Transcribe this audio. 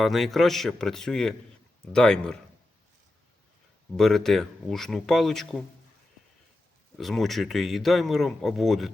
А найкраще працює даймер. Берете вушну паличку, змочуєте її даймером, обводите.